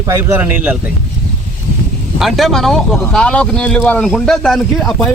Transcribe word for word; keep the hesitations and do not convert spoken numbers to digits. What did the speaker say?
Pipe ద్వారా నీళ్ళు వెళ్తాయి. అంటే మనం ఒక కాలువకి నీళ్ళు ఇవ్వాలనుకుంటే దానికి ఆ పైప్.